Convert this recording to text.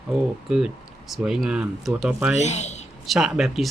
โอ้ กู๊ด สวยงาม ตั๋วต่อไป ชะแบบตี้